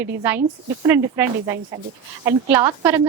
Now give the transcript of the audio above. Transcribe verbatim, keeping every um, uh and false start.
Designs, different different designs అండి. And cloth పరంగా.